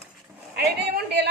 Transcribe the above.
আর এটা যেমন ডেলা।